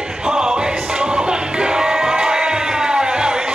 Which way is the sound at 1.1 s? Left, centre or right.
Centre.